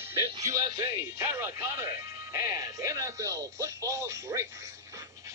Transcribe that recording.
Miss USA Tara Connor, and NFL football greats.